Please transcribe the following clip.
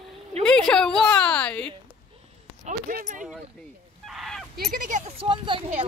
Nico, why? Oh, Jimmy. You're going to get the swans over here.